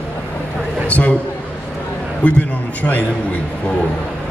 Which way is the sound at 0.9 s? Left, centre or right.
Left.